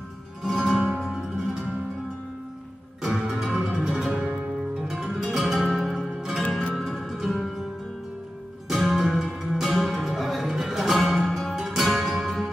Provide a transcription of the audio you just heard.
(no speech)